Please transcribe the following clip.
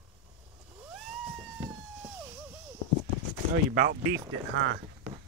Oh, you about beefed it, huh?